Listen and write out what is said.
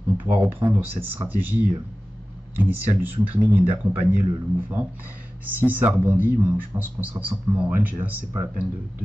On pourra reprendre cette stratégie initiale du swing trading et d'accompagner le mouvement. Si ça rebondit, bon, je pense qu'on sera tout simplement en range et là, c'est pas la peine de